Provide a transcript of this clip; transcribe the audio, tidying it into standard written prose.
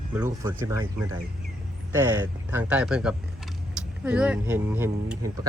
บ่รู้ฝนสิมาอีกเมื่อใด แต่ทางใต้เพิ่นก็เห็นประก